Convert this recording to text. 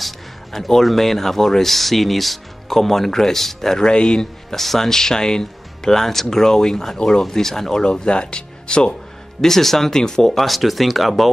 And all men have always seen his common grace, the rain, the sunshine, plants growing, and all of this and all of that. So this is something for us to think about.